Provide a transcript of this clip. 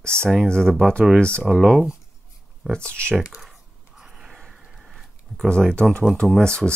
Saying that the batteries are low. Let's check, because I don't want to mess with